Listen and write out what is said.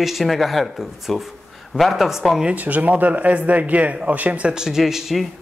MHz. Warto wspomnieć, że model SDG 830.